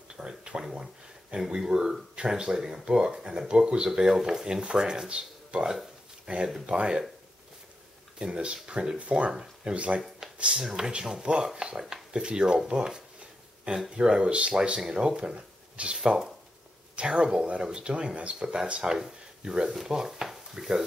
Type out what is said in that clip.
All right, 21. And we were translating a book, and the book was available in France, but I had to buy it in this printed form. It was like, this is an original book. It's like a 50-year-old book. And here I was slicing it open. It just felt terrible that I was doing this, but that's how you read the book, because